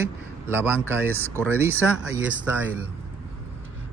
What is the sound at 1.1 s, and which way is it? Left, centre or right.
Speech, centre.